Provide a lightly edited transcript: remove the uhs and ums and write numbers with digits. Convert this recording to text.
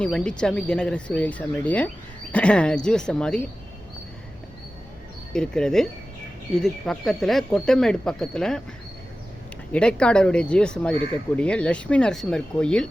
வண்டிச்சாமி தினகர சிவசாமியுடைய ஜீவசமாதி இருக்கிறது. இது பக்கத்தில் கொட்டமேடு பக்கத்தில் இடைக்காடருடைய ஜீவசமாதி இருக்கக்கூடிய லட்சுமி நரசிம்மர் கோயில்.